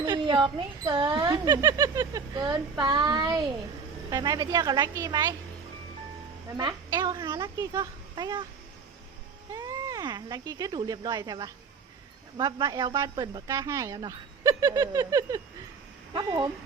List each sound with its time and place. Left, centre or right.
0.0 s speech: centre
6.6 s speech: centre
9.5 s speech: centre